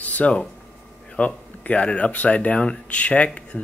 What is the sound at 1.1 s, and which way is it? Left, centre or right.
Speech, left.